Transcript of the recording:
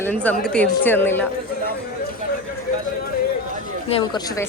നമുക്ക് തിരിച്ചു തന്നില്ല. ഇനി നമുക്ക് കുറച്ച്.